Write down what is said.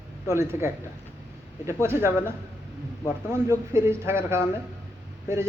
Trolley থেকে একটা, এটা পচে যাবে না। বর্তমান যুগ ফ্রিজ থাকার কারণে ফ্রিজ।